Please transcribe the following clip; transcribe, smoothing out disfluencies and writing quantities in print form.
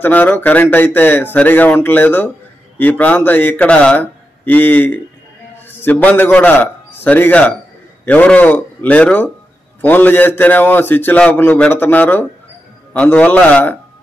Current అయితే సరిగా ఉండలేదు. ఈ ప్రాంతం ఇక్కడ ఈ సిబ్బంది కూడా సరిగా ఎవరు లేరు. ఫోన్లు చేస్తేనేమో స్విచ్ ఆఫ్లు పెడుతున్నారు. అందువల్ల.